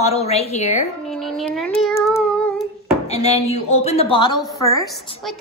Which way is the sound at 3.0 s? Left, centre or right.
Centre.